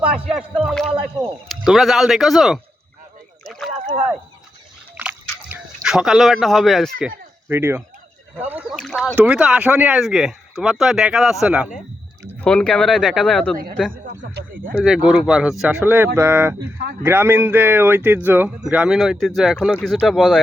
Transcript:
আসসালামু আলাইকুম। তোমরা জাল দেখেছো? সকালেও একটা হবে আজকে ভিডিও। তুমি তো আসোনি আজকে, তোমার তো আর দেখা যাচ্ছে না, ফোন ক্যামেরায় দেখা যায় অত দূরতে। ওই যে গরু পার হচ্ছে। আসলে গ্রামীণ যে ঐতিহ্য, গ্রামীণ ঐতিহ্য এখনো কিছুটা বজায়।